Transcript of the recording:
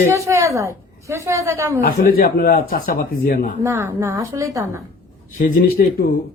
শেষ হয়ে যায়, শেষ হয়ে যায়। আমি আসলে যে আপনারা চাচা ভাতিজিয়া না, না না, আসলেই তা না। সেই জিনিসটা একটু।